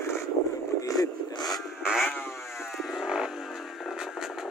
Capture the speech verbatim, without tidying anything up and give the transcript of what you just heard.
Gilid.